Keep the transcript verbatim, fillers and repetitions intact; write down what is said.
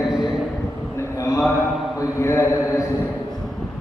છે અને એમાં કોઈ ગેરહાજર રહેશે.